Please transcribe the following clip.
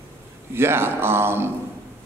Yeah.